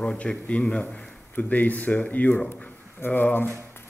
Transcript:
Project in today's Europe.